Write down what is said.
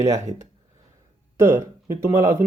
आहेत. तर मी तुम्हाला अजून.